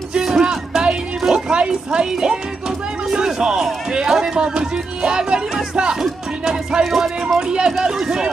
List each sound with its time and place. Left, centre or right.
0.1 s music: centre
1.6 s speech: centre
3.1 s a sound: centre
3.9 s speech: centre